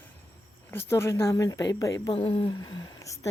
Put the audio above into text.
Gusto rin namin pa iba-ibang style.